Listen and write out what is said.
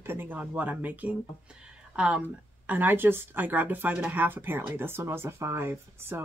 Depending on what I'm making. And I grabbed a 5.5. Apparently this one was a 5. So.